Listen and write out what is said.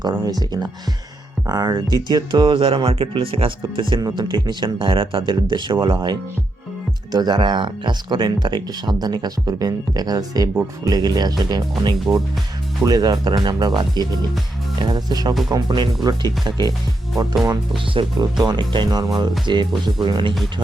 করা হয়েছে কিনা। আর দ্বিতীয়ত, যারা মার্কেট প্লেসে কাজ করতেছেন নতুন টেকনিশিয়ান ভাইরা, তাদের উদ্দেশ্যে বলা হয়, তো যারা কাজ করেন তারা একটু সাবধানে কাজ করবেন। দেখা যাচ্ছে বোর্ড ফুলে গেলে আসলে অনেক বোর্ড ফুলে যাওয়ার কারণে আমরা বাদ দিয়ে ফেলি। দেখা যাচ্ছে সকল কম্পোনেন্টগুলো ঠিক থাকে। বর্তমান প্রসেসরগুলো তো অনেকটাই নর্মাল, যে প্রচুর পরিমাণে হিট হয়।